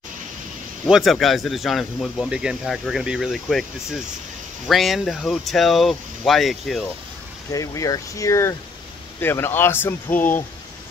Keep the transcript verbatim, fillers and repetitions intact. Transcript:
What's up, guys? It is Jonathan with One Big Impact. We're gonna be really quick. This is Grand Hotel Guayaquil. Okay, we are here. They have an awesome pool.